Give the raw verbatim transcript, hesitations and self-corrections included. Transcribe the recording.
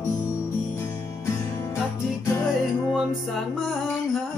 ฮักที่เคยร่วมสร้างมาหา